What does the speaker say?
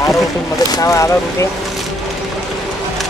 મગજ ખાવા આવે રૂપે.